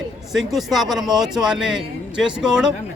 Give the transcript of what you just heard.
శంకుస్థాపన మహోత్సవాన్ని చేసుకోవడం.